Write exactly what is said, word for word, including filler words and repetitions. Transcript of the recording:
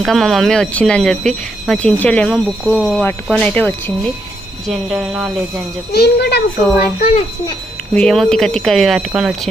ఇంకా మా మమ్మీ వచ్చిందని చెప్పి మా చించెలేమో బుక్ పట్టుకొని అయితే వచ్చింది, జనరల్ నాలెడ్జ్ అని చెప్పి. సో వీడేమో తిక్క తిక్క అది పట్టుకొని వచ్చింది.